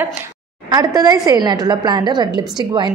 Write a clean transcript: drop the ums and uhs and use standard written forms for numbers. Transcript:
അടുത്തതായി സെയിലിനായിട്ടുള്ള plant red lipstick wine.